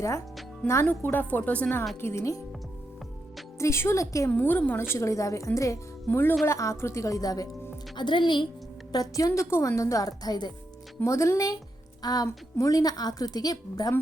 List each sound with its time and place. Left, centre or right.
0.9 s a woman's voice: left
2.0 s a woman's voice: left
3.6 s a woman's voice: left
4.3 s a woman's voice: left
6.1 s a woman's voice: left
6.4 s a woman's voice: left
7.9 s a woman's voice: left
8.9 s a woman's voice: left
11.0 s a woman's voice: left